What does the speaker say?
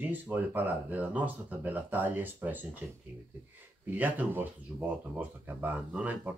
Jeans voglio parlare della nostra tabella taglia espressa in centimetri. Pigliate un vostro giubbotto, un vostro cabana, non ha importanza.